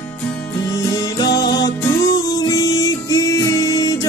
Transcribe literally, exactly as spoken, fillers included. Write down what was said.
নীলা তুমি কি।